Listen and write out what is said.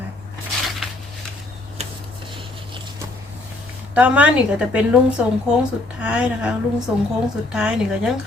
ต่อมานี่ก็จะเป็นลุงทรงโค้งสุดท้ายนะคะ ลุงทรงโค้งสุดท้ายนี่ก็ยัง